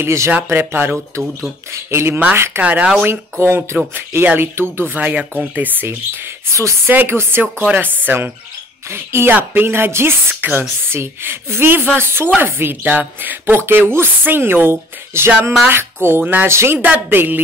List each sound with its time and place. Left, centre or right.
0.0 s speech: right
0.3 s speech: right
1.7 s a sound: right
2.3 s speech: right
2.6 s speech: centre
3.1 s speech: right
4.9 s speech: right
6.5 s speech: right
6.9 s speech: right
16.4 s speech: right
16.7 s speech: right